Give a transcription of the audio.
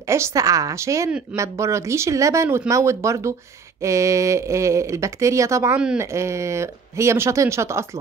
تبقاش ساقعه عشان ما تبردليش اللبن وتموت برضو البكتيريا. طبعا هي مش هتنشط أصلا.